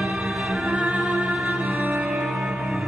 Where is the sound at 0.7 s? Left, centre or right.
Right.